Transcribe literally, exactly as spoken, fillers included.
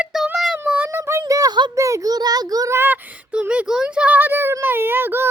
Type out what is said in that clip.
তোমার মন ভাঙ্গে হবে গুড়া গুড়া, তুমি কোন শহরের মাইয়া গো?